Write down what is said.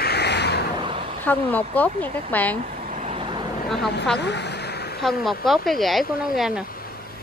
Thân một cốt nha các bạn. Màu hồng phấn, thân một cốt, cái rễ của nó ra nè.